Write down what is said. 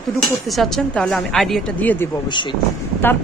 এতটুকু করতে চাচ্ছেন তাহলে আমি আইডিয়াটা দিয়ে দেবো অবশ্যই। তারপর।